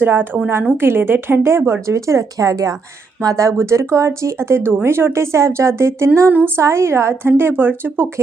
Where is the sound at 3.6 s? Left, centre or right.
Right.